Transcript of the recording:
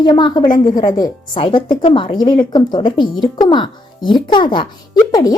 மையமாக விளங்குகிறது. சைவத்துக்கும் அறிவியலுக்கும் தொடர்பு இருக்குமா இருக்காதா? இப்படி